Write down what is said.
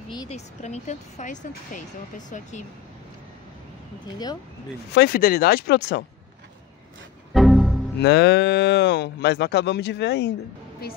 Vida, isso pra mim tanto faz, tanto fez. É uma pessoa que... Entendeu? Foi infidelidade, produção? Não, mas não acabamos de ver ainda.